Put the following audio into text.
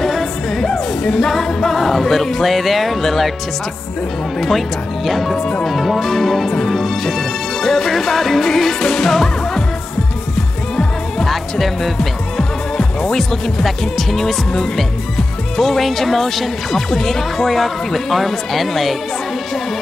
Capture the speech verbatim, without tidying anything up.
A little play there, little artistic point, yep. Let's tell them one more time. Check it out. Everybody needs to know. Back to their movement. We're always looking for that continuous movement. Full range of motion, complicated choreography with arms and legs.